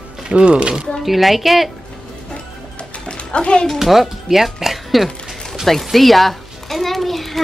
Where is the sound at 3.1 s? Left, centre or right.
Left.